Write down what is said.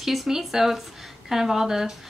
Excuse me, so it's kind of all the